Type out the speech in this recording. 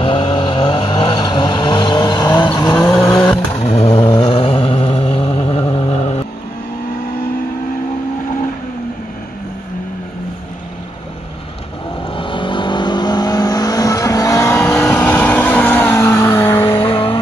(no speech)